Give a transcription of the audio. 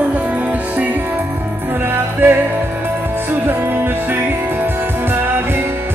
राते सुरंगसी।